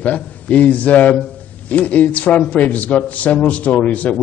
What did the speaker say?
Is its front page has got several stories that